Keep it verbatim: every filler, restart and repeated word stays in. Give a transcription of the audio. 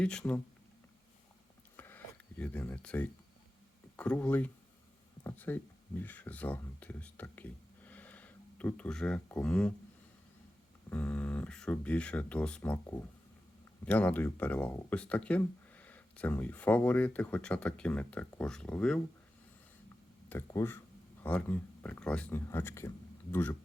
Єдине, цей круглий, а цей більше загнутий, ось такий. Тут уже кому що більше до смаку. Я надаю перевагу ось таким. Це мої фаворити, хоча такими також ловив. Також гарні, прекрасні гачки. Дуже.